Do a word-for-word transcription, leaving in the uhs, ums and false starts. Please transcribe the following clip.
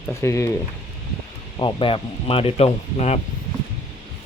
ก็คือ ออกแบบมาโดยตรงนะครับ